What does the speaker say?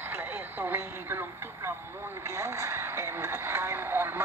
Dispela SOE i go long tupela mun gen, em taim ol.